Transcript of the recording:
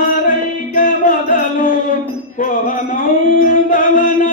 ರೈಕ ಮೊದಲು ಕೋಹನೋ ಭವನ.